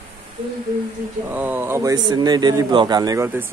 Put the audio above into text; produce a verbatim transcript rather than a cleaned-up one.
अब यसरी नै डेली भ्लग हाल्ने गर्दैछु।